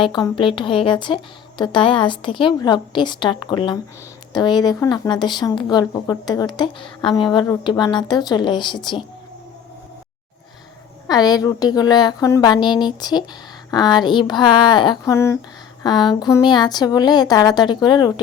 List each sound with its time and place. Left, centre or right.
0.0 s a woman's voice: centre
11.1 s speech: centre